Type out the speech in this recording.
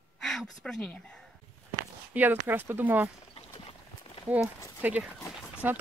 С упражнениями. Я тут как раз подумала о всяких.